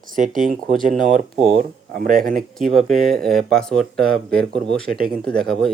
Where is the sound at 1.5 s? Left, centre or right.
Right.